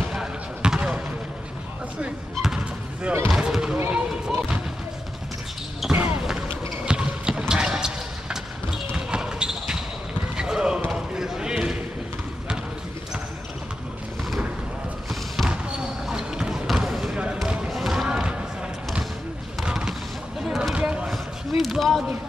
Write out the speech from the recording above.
We vlogging.